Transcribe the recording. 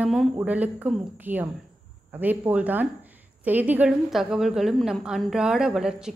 தினமும் உடலுக்கு முக்கியம். அதேபோல்தான் செய்திகளும் தகவல்களும் நம் அன்றாட வளர்ச்சி.